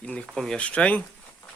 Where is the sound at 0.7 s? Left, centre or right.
Centre.